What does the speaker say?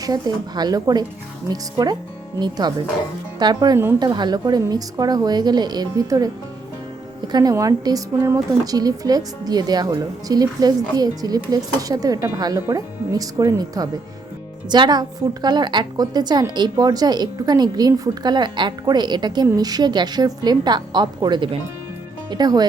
সাথে ভালো করে মিক্স করে নিতে হবে। তারপরে নুনটা ভালো করে মিক্স করা হয়ে গেলে এর ভিতরে এখানে 1 টিস্পুনের মতন চিলি ফ্লেক্স দিয়ে দেওয়া হলো। চিলি ফ্লেক্স দিয়ে চিলি ফ্লেক্সের সাথে এটা ভালো করে মিক্স করে নিতে হবে। যারা food colour add করতে চান, এই পর্যায়ে একটুখানি green food colour add করে এটাকে মিশিয়ে গ্যাসের ফ্লেমটা অফ করে দেবেন। এটা হয়ে।